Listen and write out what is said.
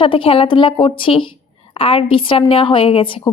সাথে খেলাধুলা করছি আর বিশ্রাম নেওয়া হয়ে গেছে খুব।